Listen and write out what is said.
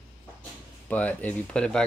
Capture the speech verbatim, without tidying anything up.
But if you put it back